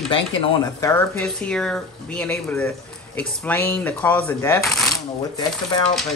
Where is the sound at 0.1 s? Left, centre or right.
Centre.